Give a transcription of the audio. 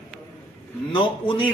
No unir.